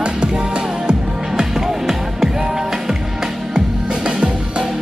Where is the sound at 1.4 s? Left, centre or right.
Centre.